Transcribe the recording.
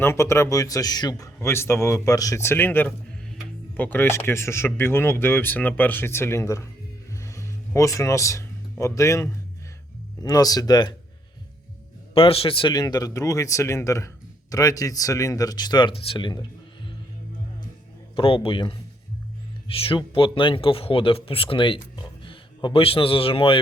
Нам потребується щуп. Виставили перший циліндр покришки, ось, щоб бігунок дивився на перший циліндр. Ось у нас один. У нас іде перший циліндр, другий циліндр, третій циліндр, четвертий циліндр. Пробуємо. Щуп плотненько входить, впускний. Обично зажимає.